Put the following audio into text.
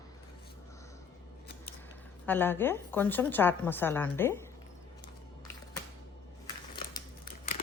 అలాగే కొంచెం చాట్ మసాలా అండి.